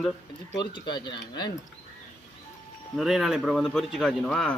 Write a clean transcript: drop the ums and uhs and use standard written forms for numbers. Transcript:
பொரிச்சு காய்ச்சினாங்க. நிறைய நாள் இப்போ வந்து பொரிச்சு காய்ச்சினோமா.